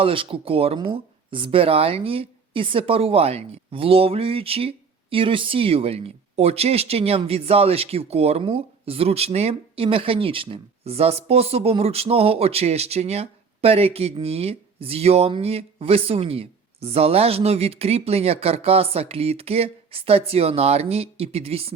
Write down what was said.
Залишку корму, збиральні і сепарувальні, вловлюючі і розсіювальні, очищенням від залишків корму зручним і механічним. За способом ручного очищення перекидні, зйомні, висувні. Залежно від кріплення каркаса клітки стаціонарні і підвісні.